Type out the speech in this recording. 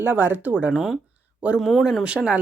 நல்லா வறுத்து விடணும். ஒரு 3 நிமிஷம்.